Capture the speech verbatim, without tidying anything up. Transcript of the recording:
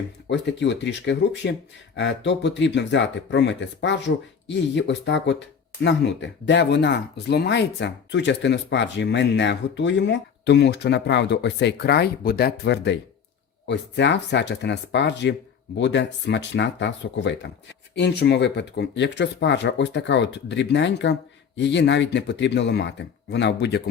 Ось такі от трішки грубші, то потрібно взяти, промити спаржу і її ось так от нагнути. Де вона зламається, цю частину спаржі ми не готуємо, тому що, направду, ось цей край буде твердий. Ось ця вся частина спаржі буде смачна та соковита. В іншому випадку, якщо спаржа ось така от дрібненька, її навіть не потрібно ламати. Вона в будь-якому